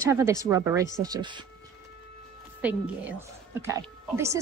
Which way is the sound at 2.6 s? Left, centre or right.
Centre.